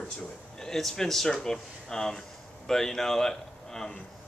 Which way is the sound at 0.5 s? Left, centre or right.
Centre.